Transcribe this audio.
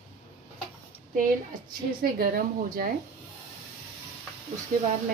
तेल अच्छे से गर्म हो जाए उसके बाद मैं।